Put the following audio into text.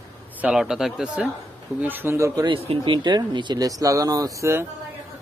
সালোয়ারটা থাকতেছে খুবই সুন্দর করে স্ক্রিন প্রিন্টের, নিচে লেস লাগানো আছে।